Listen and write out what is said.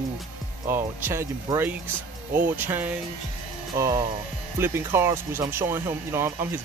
Changing brakes, oil change, flipping cars, which I'm showing him, you know, I'm his